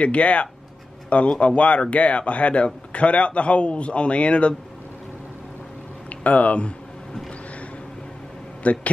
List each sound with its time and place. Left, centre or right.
0.0 s a man's voice: left
6.0 s a sound: left
8.6 s a man's voice: left